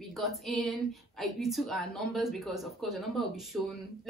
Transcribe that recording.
We got in, we took our numbers because of course your number will be shown.